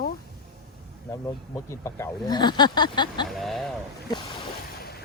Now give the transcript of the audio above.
น้ำรถมดกินปลาเก๋าด้วยนะ มาแล้ว